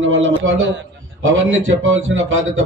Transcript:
వాళ్ళ అవన్నీ చెప్పవలసిన బాధ్యత.